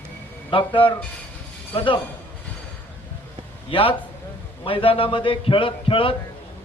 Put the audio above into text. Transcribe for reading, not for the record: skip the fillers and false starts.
Doctor Kadam याच मैदानामध्ये खेळत खेळत.